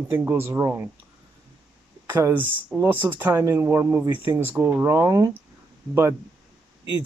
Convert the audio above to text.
Something goes wrong. Because lots of time in war movie things go wrong, but it